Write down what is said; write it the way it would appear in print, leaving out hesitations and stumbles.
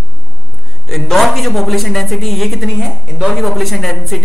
तो इंदौर की जो पॉपुलेशन डेंसिटी ये कितनी है? इंदौर की पॉपुलेशन डेंसिटी।